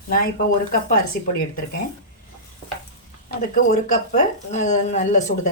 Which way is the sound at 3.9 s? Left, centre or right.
Left.